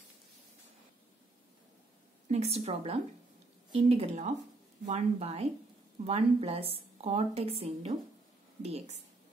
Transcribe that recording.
Next problem, integral of 1 by 1 plus cot x into dx.